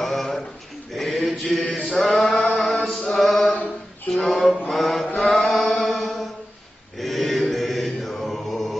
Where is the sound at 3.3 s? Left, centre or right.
Left.